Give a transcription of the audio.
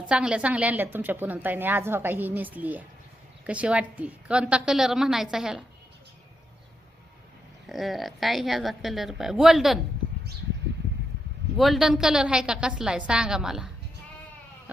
चांगल्या चांगल्या आणल्यात तुमच्या पूनमताईने. आज हो का ही नेसली आहे, कशी वाटती? कोणता कलर म्हणायचा ह्याला? काय ह्याचा colour? Golden, golden colour आहे का कसला आहे सांगा मला.